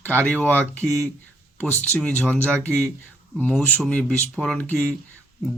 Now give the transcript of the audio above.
কারিওয়া কি? পশ্চিমী ঝঞ্ঝা কি? মৌসুমি বিস্ফোরণ কি?